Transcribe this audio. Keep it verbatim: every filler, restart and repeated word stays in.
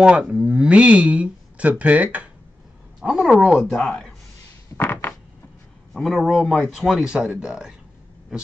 Want me to pick, I'm gonna roll a die. I'm gonna roll my twenty-sided die. And